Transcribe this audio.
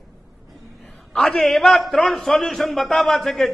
આજે એવા ત્રણ સોલ્યુશન બતાવવા છે કે.